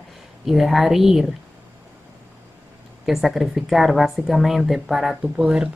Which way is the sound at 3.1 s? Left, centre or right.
Centre.